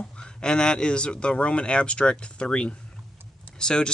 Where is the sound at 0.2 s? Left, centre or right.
Left.